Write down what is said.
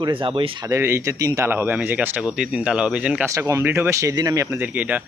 করে যাবো। এই ছাদের এইটা তিনতলা হবে, আমি যে কাজটা করতে তিনতলা হবে, যেদিন কাজটা কমপ্লিট হবে সেদিন আমি আপনাদেরকে এটা।